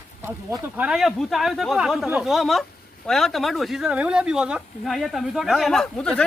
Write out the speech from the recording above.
આ જુઓ તો ખરા યાર, ભૂત આવ્યું છે. જો, જો, તમે જો આમાં. ઓય, તમારે ડોશી છે, તમે એવું લે બીવો છો? ના યાર, તમે તો ના, આમાં હું તો.